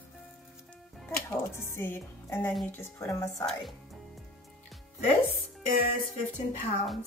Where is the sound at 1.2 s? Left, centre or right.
Left.